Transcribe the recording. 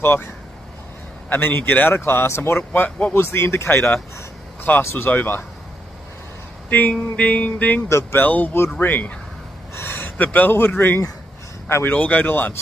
O'clock, and then you get out of class, and what was the indicator class was over? Ding, ding, ding, the bell would ring. The bell would ring, and we'd all go to lunch.